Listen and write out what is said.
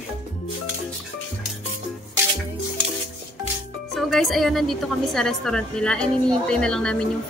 So guys, ayun, nandito kami sa restaurant nila and hinihintay na lang namin yung